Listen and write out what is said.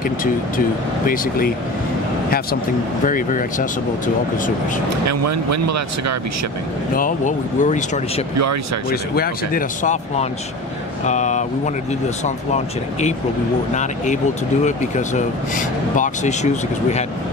To basically have something very, very accessible to all consumers. And when will that cigar be shipping? No, well, we already started shipping. You already started shipping. We actually did a soft launch. We wanted to do the soft launch in April. We were not able to do it because of box issues, because we had